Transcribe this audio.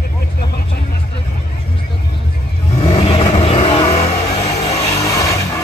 (no speech)